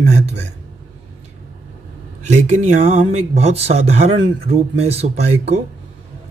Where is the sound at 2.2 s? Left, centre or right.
Right.